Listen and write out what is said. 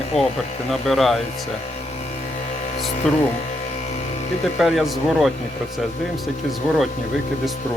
Оберти набирається струм. І тепер я зворотній процес. Дивимося, які зворотні викиди струму.